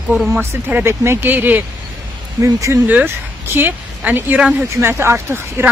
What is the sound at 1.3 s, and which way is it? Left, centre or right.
Speech, right.